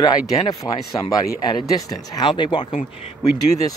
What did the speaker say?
Identify somebody at a distance, how they walk. And we do this.